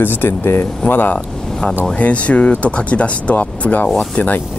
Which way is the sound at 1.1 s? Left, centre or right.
Left.